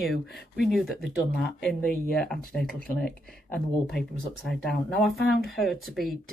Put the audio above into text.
We knew that they'd done that in the antenatal clinic, and the wallpaper was upside down. Now, I found her to be